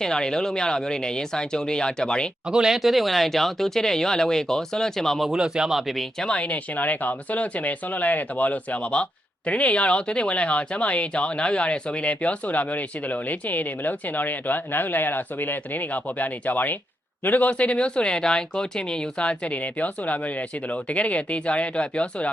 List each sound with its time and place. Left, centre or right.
0.0 s speech: centre
2.5 s speech: centre
2.7 s speech: centre
5.4 s speech: centre
6.3 s speech: left
17.5 s speech: left